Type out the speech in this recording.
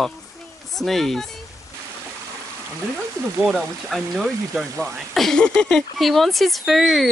Sneeze. I'm going to go into the water, which I know you don't like. He wants his food.